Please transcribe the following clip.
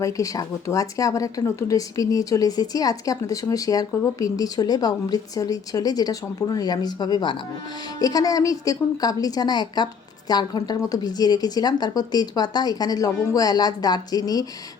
সবাইকে স্বাগত। আজকে আবার একটা নতুন রেসিপি নিয়ে চলে এসেছি। আজকে আপনাদের সঙ্গে শেয়ার করব পিন্ডি ছোলে বা অমৃতসরি ছোলে, যেটা সম্পূর্ণ নিরামিষভাবে বানাবো। এখানে আমি দেখুন কাবলি চানা 1 কাপ 4 ঘন্টার মতো ভিজিয়ে রেখেছিলাম। তারপর তেজপাতা, এখানে লবঙ্গ, এলাচ, দারচিনি,